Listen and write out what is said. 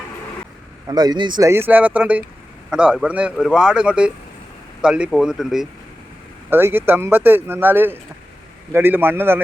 കണ്ടോ, ഇനി ഈ സ്ലാബ് എത്ര ഉണ്ട് കണ്ടോ? ഇവിടുന്ന് ഒരുപാട് ഇങ്ങോട്ട് തള്ളി പോന്നിട്ടുണ്ട്. അതായത് ഈ തെമ്പത്ത് നിന്നാൽ ഇതിന്റെ അടിയിൽ മണ്ണ് നിറഞ്ഞ്.